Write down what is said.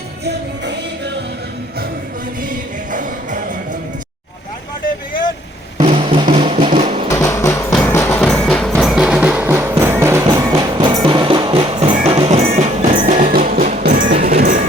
Band party begin.